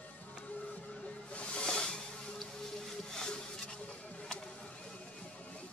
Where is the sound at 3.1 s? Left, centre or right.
Centre.